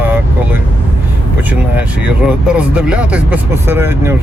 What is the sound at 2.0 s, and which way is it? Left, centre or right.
Speech, centre.